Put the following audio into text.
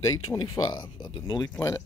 Day 25 of the newly planted.